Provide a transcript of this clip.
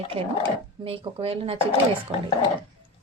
మీకు ఒకవేళ నచ్చితే వేసుకోండి.